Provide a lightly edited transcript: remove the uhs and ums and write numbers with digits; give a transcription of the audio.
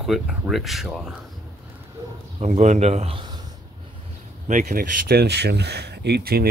Rickshaw. I'm going to make an extension 18